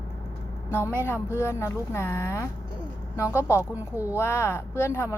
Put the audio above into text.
น้องไม่ทำเพื่อนนะลูกนะ น้องก็บอกคุณครูว่าเพื่อนทำ